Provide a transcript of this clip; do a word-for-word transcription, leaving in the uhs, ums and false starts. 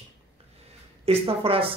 Esta frase